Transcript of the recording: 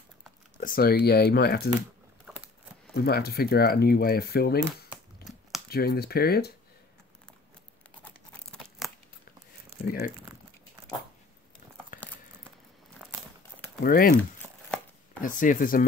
So yeah, we might have to figure out a new way of filming during this period. There we go. We're in. Let's see if there's a